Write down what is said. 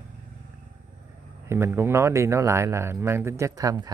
Thì mình cũng nói đi nói lại là mang tính chất tham khảo.